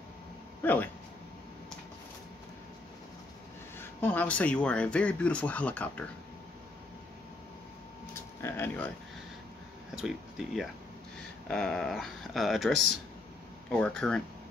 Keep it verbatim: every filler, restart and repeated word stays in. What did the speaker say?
Really? Well, I would say you are a very beautiful helicopter. Uh, anyway, that's what, you, the, yeah. Uh, uh, address or a current.